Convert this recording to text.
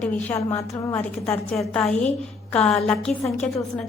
విషయాలు మాత్రమే వారికి దరిచేరుతాయి. లక్కీ సంఖ్య చూసినట్లయితే.